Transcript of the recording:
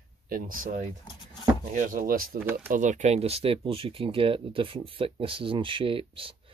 inside. And here's a list of the other kind of staples you can get, the different thicknesses and shapes.